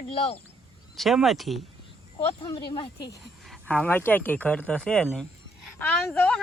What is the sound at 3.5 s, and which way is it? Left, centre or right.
Speech, centre.